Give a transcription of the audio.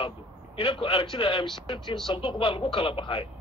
Idinku aragtida aaminsantihiin sanduuq baa lagu kala baxay.